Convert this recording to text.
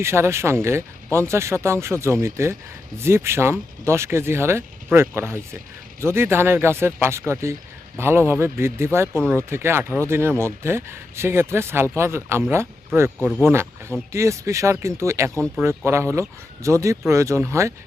সারের সঙ্গে 50% জমিতে জিপসাম 10 কেজি হারে প্রয়োগ করা হয়েছে। যদি ধানের গাছের পাশকাঠি ভালোভাবে বৃদ্ধি পায় 15 থেকে 18 দিনের মধ্যে, সেক্ষেত্রে সালফার আমরা প্রয়োগ করব না। এখন টিএসপি সার কিন্তু এখন প্রয়োগ করা হলো, যদি প্রয়োজন হয়।